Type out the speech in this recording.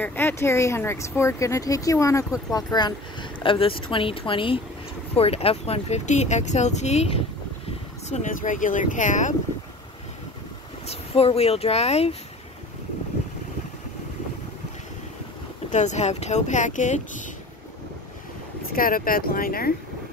At Terry Henricks Ford, going to take you on a quick walk around of this 2020 Ford F-150 XLT. This one is regular cab. It's four-wheel drive. It does have tow package. It's got a bed liner.